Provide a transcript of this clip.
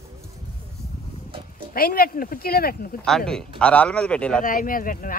పైన పెట్టండి, కుర్చీలో పెట్టండి, ఆంటీ ఆ రాళ్ళ మీద పెట్టి, రాయి మీద పెట్టండి.